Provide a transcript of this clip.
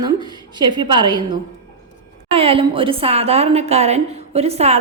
ഷെഫി പറയുന്നു. ആയാലും ഒരു സാധാരണക്കാരൻ ഒരു